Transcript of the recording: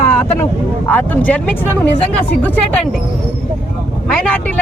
అతను జన్మించినందుకు నిజంగా సిగ్గుచేటండి. మైనార్టీలు.